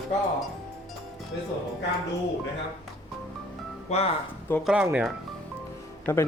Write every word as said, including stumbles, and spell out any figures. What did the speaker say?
ก็ ในส่วนของการดูนะครับ ว่าตัวกล้องเนี่ย มันเป็น